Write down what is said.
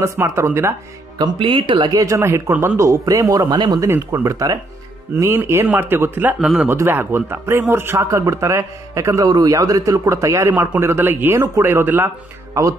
ಮನಸ್ಸು ಮಾಡ್ತಾರೆ. ಒಂದಿನ ಕಂಪ್ಲೀಟ್ ಲಗೇಜ್ ಅನ್ನ ಹಿಡ್ಕೊಂಡು ಬಂದು ಪ್ರೇಮ್ ಅವರ ಮನೆ ಮುಂದೆ ನಿಂತ್ಕೊಂಡ್ ಬಿಡ್ತಾರೆ. ನೀನ್ ಏನ್ ಮಾಡ್ತೀಯ ಗೊತ್ತಿಲ್ಲ, ನನ್ನನ್ನು ಮದುವೆ ಆಗುವಂತ. ಪ್ರೇಮ್ ಅವ್ರು ಶಾಕ್ ಆಗ್ಬಿಡ್ತಾರೆ. ಯಾಕಂದ್ರೆ ಅವರು ಯಾವುದೇ ರೀತಿಯಲ್ಲೂ ಕೂಡ ತಯಾರಿ ಮಾಡ್ಕೊಂಡಿರೋದಿಲ್ಲ, ಏನು ಕೂಡ ಇರೋದಿಲ್ಲ. ಅವತ್ತು.